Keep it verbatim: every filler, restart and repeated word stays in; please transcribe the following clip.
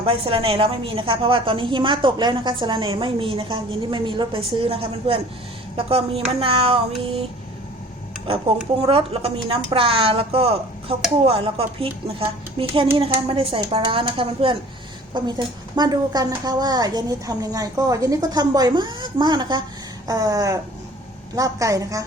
ใบสะระแหน่เราไม่มีนะคะ เพราะว่าตอนนี้หิมะตกแล้วนะคะสะระแหน่ไม่มีนะคะเย็นนี้ไม่มีรถไปซื้อนะคะเพื่อนๆแล้วก็มีมะนาวมี เอ่อผงปรุงรสแล้วก็มีน้ำปลาแล้วก็ข้าวคั่วแล้วก็พริกนะคะ มีแค่นี้นะคะไม่ได้ใส่ปลาร้านะคะเพื่อนๆก็มีแต่มาดูกันนะคะ ว่ายายนิดทำยังไง ก็ยายนิดก็ทำบ่อยมากมากนะคะเอ่อ ลาบไก่นะคะ